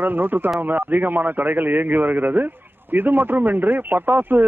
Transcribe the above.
நூற்றுக்கான அதிகமான கடைகள் இயங்கி வருகிறது. இது மட்டுமின்றி பட்டாசு